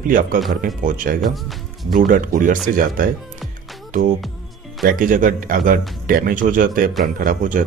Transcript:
आपका घर में पहुंच जाएगा। Blue dart courier से जाता है। तो पैकेज अगर डैमेज हो जाता है, प्लांट ख़राब हो जाता।